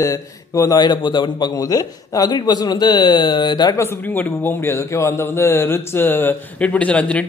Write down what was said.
இப்போ வந்து ஆயிட போகுது அப்படின்னு பார்க்கும்போது, அக்ரீவ்ட் பர்சன் வந்து டேரெக்டாக சுப்ரீம் கோர்ட்டுக்கு போக முடியாது, ஓகேவா? அந்த வந்து ரிட் பெட்டிஷன் 5 writ.